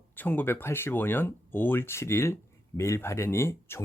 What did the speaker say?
1985년 5월 7일 메일 발현이.